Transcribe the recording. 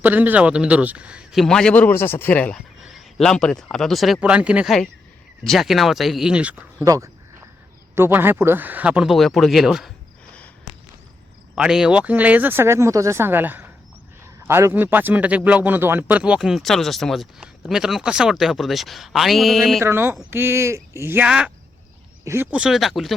पर्यंत बी जावा तुम्ही दररोज, ही माझ्याबरोबरच असतात फिरायला लांबपर्यंत. आता दुसरं एक पुढं आणखीन एक आहे, जॅकी नावाचा एक इंग्लिश डॉग, तो पण आहे पुढं. आपण बघूया पुढं गेल्यावर. आणि वॉकिंगला यायचं सगळ्यात महत्त्वाचं सांगायला आलो की मी 5 मिनिटाचा एक ब्लॉग बनवतो आणि परत वॉकिंग चालूच असतं माझं. तर मित्रांनो, कसा वाटतो हा प्रदेश? आणि मित्रांनो की ही कुसळी दाखवली.